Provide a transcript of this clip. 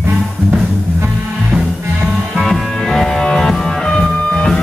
(no speech)